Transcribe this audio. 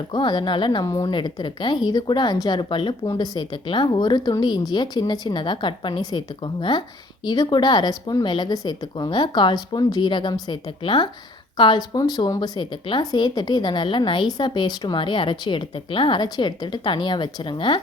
இருக்கும், அதனால் நான் 3 எடுத்திருக்கேன். இது கூட 5-6 பல் பூண்டு சேர்த்துக்கலாம். ஒரு துண்டு இஞ்சியை சின்ன சின்னதாக கட் பண்ணி சேர்த்துக்கோங்க. இது கூட அரை ஸ்பூன் மிளகு சேர்த்துக்கோங்க. 1/4 ஸ்பூன் ஜீரகம் சேர்த்துக்கலாம். 1/4 ஸ்பூன் சோம்பு சேர்த்துக்கலாம். சேர்த்துட்டு இதை நல்லா நைஸாக பேஸ்ட்டு மாதிரி அரைச்சி எடுத்துக்கலாம். அரைச்சி எடுத்துகிட்டு தனியாக வச்சுருங்க.